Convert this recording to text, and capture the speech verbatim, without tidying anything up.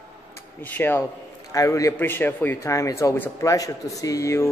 Michelle, I really appreciate for your time. It's always a pleasure to see you.